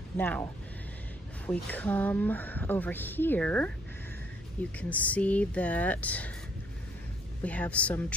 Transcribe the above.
Now, if we come over here, you can see that we have some